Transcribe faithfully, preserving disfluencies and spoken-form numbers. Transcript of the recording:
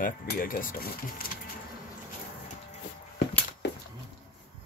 Have to be a guesstimate.